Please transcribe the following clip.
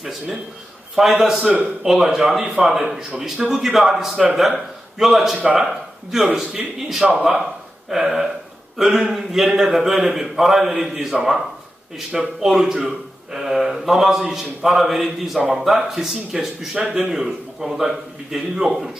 Etmesinin faydası olacağını ifade etmiş oluyor. İşte bu gibi hadislerden yola çıkarak diyoruz ki inşallah ölünün yerine de böyle bir para verildiği zaman, işte orucu, namazı için para verildiği zaman da kesin kes düşer demiyoruz. Bu konuda bir delil yoktur.